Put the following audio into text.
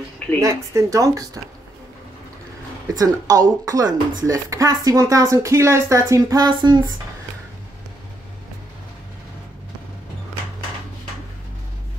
Please. Next in Doncaster. It's an Oakland lift. Capacity 1,000 kilos, 13 persons.